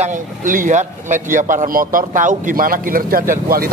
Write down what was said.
Yang lihat media Farhan Motor tahu gimana kinerja dan kualitas.